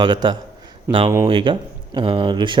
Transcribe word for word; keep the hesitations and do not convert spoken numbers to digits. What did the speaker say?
ಸ್ವಾಗತ. ನಾವು ಈಗ ಲುಷ.